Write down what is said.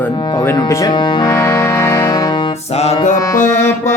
पाहूया नोटेशन. सा ग प प.